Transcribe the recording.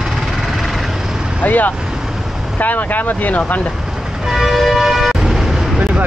අයියා කෑම තියෙනවා කණ්ඩ.